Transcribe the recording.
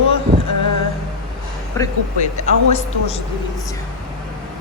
Прикупити. А ось теж дивіться.